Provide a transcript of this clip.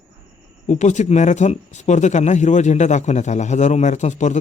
उपस्थित मॅरेथॉन स्पर्धकांना हिरवा झेंडा दाखवण्यात आला. हजारो मॅरेथॉन स्पर्धक.